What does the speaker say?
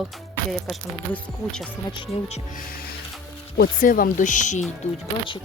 Яка ж вона блискуча, смачнюча. Оце вам дощі йдуть, бачите?